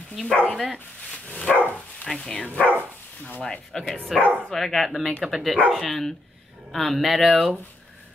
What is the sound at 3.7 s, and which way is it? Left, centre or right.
Speech, centre.